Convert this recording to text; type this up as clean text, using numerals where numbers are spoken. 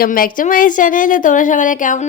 Back to my channel. তো তোমরা সকালে কেমন